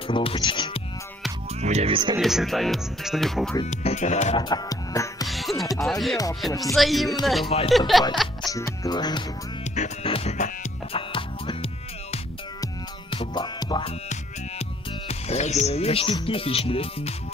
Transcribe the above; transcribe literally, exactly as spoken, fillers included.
Кнопочки. У меня бесконечный танец, так что не похуй. А я Взаимно. Давай, давай. Давай. Опа, опа. Это я вечно тусишь, блядь.